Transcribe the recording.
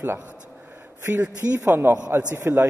Flacht, viel tiefer noch, als sie vielleicht.